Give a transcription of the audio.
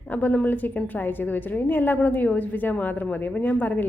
അപ്പോൾ നമ്മൾ chicken fry ചെയ്ത് വെച്ചിട്ടുണ്ട്. ഇനി എല്ലാം കൂടെ ഒന്ന് യോജിപ്പിച്ചാൽ മാത്രം മതി. അപ്പോൾ ഞാൻ പറഞ്ഞില്ലേ.